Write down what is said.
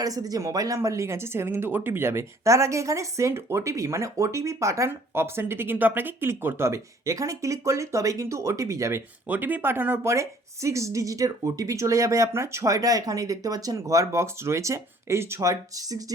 কার্ডের সাথে যে mobile number link আছে সেখানে কিন্তু ওটিপি যাবে। তার আগে এখানে সেন্ড ওটিপি মানে ওটিপি পাঠান অপশানটিতে কিন্তু আপনাকে ক্লিক করতে হবে। এখানে ক্লিক করলে তবেই কিন্তু ওটিপি যাবে। ওটিপি পাঠানোর পরে 6 ডিজিটের ওটিপি চলে যাবে আপনার। 6টা এখানেই দেখতে পাচ্ছেন ঘর বক্স রয়েছে, এই 6